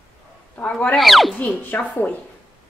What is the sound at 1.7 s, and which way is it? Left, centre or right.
Speech, left.